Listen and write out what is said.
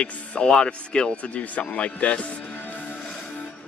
Takes a lot of skill to do something like this.